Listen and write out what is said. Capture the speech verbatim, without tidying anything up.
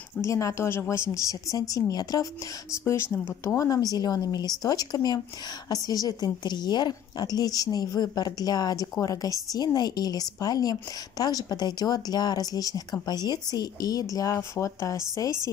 Длина тоже восемьдесят сантиметров, с пышным бутоном, зелеными листочками. Освежит интерьер. Отличный выбор для декора гостиной или спальни. Также подойдет для различных композиций и для фотосессий.